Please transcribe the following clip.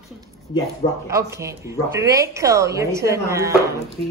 Yes, rocket. Okay. Rocket. Reiko, your turn now.